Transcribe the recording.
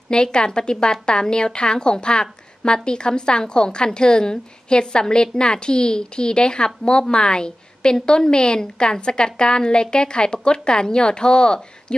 ໃນການປະຕິບັດຕາມແນວທາງຂອງພັກ, ມະຕິຄຳສັ່ງຂອງຂັ້ນເທິງ, ເຮັດສຳເລັດໜ້າທີ່ທີ່ໄດ້ຮັບມອບໝາຍ, ເປັນຕົ້ນແມ່ນການສະກັດກັ້ນ ແລະ ແກ້ໄຂປາກົດການຫຍໍ້ທໍ້ຢ